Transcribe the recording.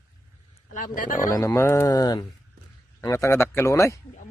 Alam data. Wala naman. Ang nga dakkel unay.